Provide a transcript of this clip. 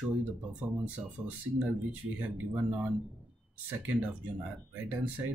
Show you the performance of our signal which we have given on 2nd of June. Right hand side.